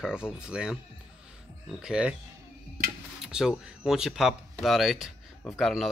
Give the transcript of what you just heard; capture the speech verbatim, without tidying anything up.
Careful with them. Okay, so once you pop that out, we've got another.